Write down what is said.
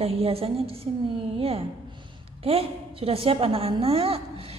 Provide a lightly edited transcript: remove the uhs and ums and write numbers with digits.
Hiasannya di sini ya. Oke, sudah siap anak-anak?